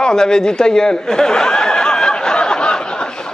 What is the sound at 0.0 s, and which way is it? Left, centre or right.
Chuckle, centre.